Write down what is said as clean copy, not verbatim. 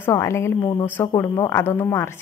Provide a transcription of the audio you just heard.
അല്ലെങ്കിൽ 3 ദിവസമോ കൂടുമ്പോൾ അതൊന്ന് മറിച്ച്.